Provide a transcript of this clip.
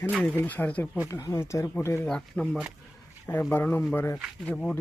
এখানে এগুলো 4.5 ফুট, 4 ফুটের 8 নম্বর, 12 নম্বরের যে বোর্ড।